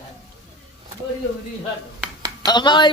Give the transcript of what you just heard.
Ama.